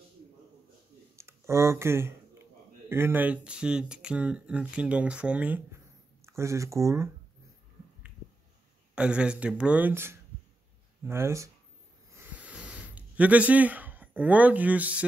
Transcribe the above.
Okay, United Kingdom for me, because it's cool. Advance the blood, nice. You can see what you.